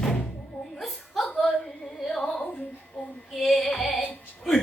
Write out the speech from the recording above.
서걸령 고개.